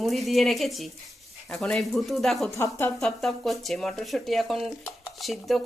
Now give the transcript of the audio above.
মুড়ি দিয়ে রেখেছি। এখন এই ভুতু দেখো থপ থপ থপ থপ করছে। মটরশুঁটি এখন সিদ্ধ।